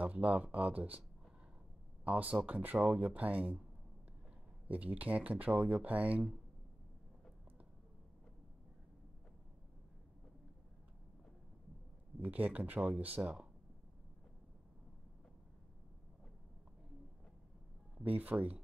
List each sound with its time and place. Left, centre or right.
0.0 s speech: right
2.0 s speech: right
4.6 s speech: right
12.2 s speech: right
18.0 s speech: right